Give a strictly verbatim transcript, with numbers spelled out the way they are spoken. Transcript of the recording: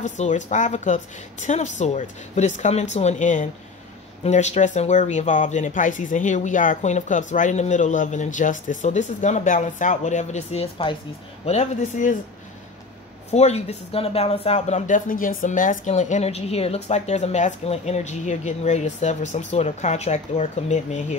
Of Swords, Five of Cups, Ten of Swords. But it's coming to an end. And there's stress and worry involved in it, Pisces. And here we are, Queen of Cups, right in the middle of an injustice. So this is gonna balance out, whatever this is, Pisces. Whatever this is for you, this is gonna balance out. But I'm definitely getting some masculine energy here. It looks like there's a masculine energy here getting ready to sever some sort of contract or commitment here.